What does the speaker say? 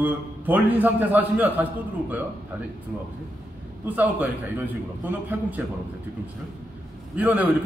벌린 상태에서 하시면 다시 또 들어올 거예요. 다시 들어와 보세요. 또 싸울 거예요. 이렇게 이런 식으로. 또는 팔꿈치에 걸어보세요. 뒤꿈치를 밀어내고 이렇게.